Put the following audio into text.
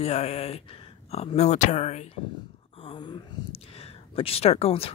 CIA, military. But you start going through.